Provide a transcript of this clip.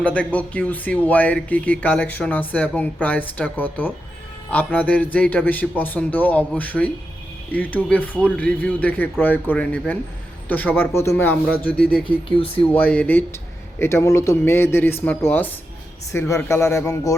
আমরা দেখব QCY এর কী কী কালেকশন আছে এবং প্রাইসটা কত। আপনাদের যেইটা বেশি পছন্দ অবশ্যই ইউটিউবে ফুল রিভিউ দেখে ক্রয় করে নেবেন। তো সবার প্রথমে আমরা যদি দেখি QCY elite, এটা মূলত মেয়েদের smart watch, silver colour এবং গোল্ড।